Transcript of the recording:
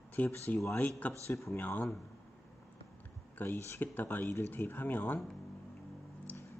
dfc y 값을 보면, 그러니까 이 식에다가 2를 대입하면.